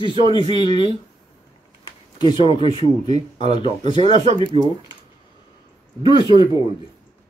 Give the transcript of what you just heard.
Sono i figli che sono cresciuti alla Zocca. Se la so di più, due sono i punti.